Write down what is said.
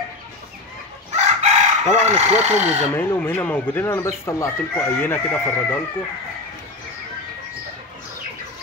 طبعا اخواتهم وزمايلهم هنا موجودين، أنا بس طلعت لكم عينه كده افرجها لكم.